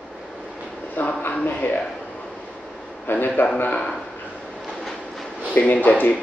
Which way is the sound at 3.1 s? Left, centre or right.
Left.